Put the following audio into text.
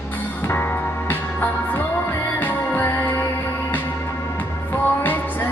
I'm floating away for.